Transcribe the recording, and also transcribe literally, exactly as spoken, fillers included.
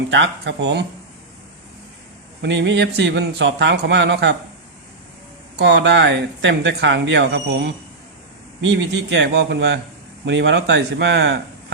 จักรครับผม วันนี้มี FC มันสอบถามเข้ามาเนาะครับ ก็ได้เต็มแต่ข้างเดียวครับผม มีวิธีแก้บ่เพิ่นว่ามื้อนี้ว่าเราไต่สิมา